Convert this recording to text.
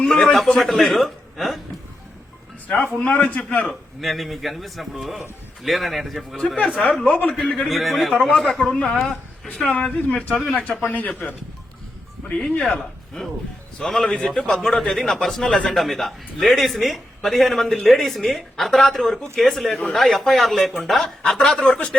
మీరు తప్పు పట్టలేరు. ఆ? స్టాఫ్ ఉన్నారని చెప్పినారు. నేను మీకు కనిపిస్తున్నప్పుడు లేనని ఎట చెప్పగలుగుతాను? చెప్పారు సార్. లోపలికి వెళ్ళి గడి పెట్టుకుని తర్వాత అక్కడ ఉన్న కృష్ణ అనేది మీరు చదివి నాకు చెప్పండి అని చెప్పారు. మరి ఏం చేయాలా? సోమల విజిట్ 13వ తేదీ నా పర్సనల్ ఎజెండా మీద లేడీస్ ని, 15 మంది లేడీస్ ని అర్ధరాత్రి వరకు కేసు లేకుండా, ఎఫ్ఐఆర్ లేకుండా అర్ధరాత్రి వరకు.